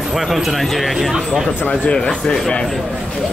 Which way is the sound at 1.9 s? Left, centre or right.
Centre.